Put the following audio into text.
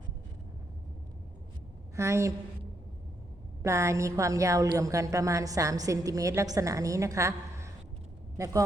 ให้ ปลายมีความยาวเหลื่อมกันประมาณ3 เซนติเมตรลักษณะนี้นะคะ แล้วก็